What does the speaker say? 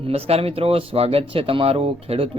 નમસ્કાર મિત્રો, સ્વાગત છે તમારું ખેડૂત.